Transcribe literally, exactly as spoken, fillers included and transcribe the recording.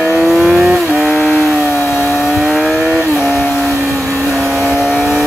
(no speech)